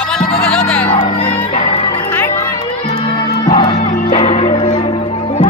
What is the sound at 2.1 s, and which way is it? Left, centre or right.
Music, centre.